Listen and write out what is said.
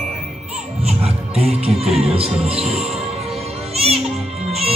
Até que a criança nasceu.